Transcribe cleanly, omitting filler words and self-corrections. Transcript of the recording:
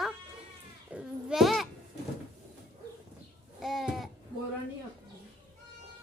Ve Borani.